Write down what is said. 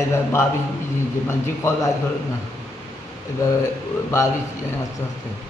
এবার বারিশ দিয়েছে, মানুষ কয় ধরে না, এবার বারিশ আস্তে আস্তে।